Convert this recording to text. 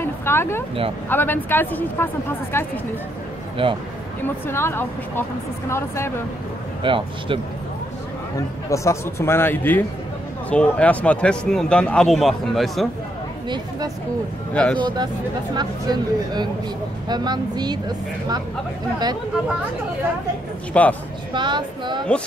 Keine Frage. Ja. Aber wenn es geistig nicht passt, dann passt es geistig nicht. Ja. Emotional auch gesprochen ist es genau dasselbe. Ja, stimmt. Und was sagst du zu meiner Idee? So erstmal testen und dann Abo machen, weißt du? Nee, ich finde das gut. Ja, also das macht Sinn irgendwie. Weil man sieht, es macht im Bett Spaß. Spaß, ne? Muss.